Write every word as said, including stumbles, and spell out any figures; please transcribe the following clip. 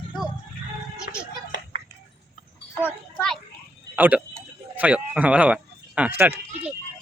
Two, three, four, five. Out. Five. ಹಾಂ, ಹಾಂ, start.